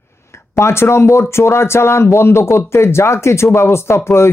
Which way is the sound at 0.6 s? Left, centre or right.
Left.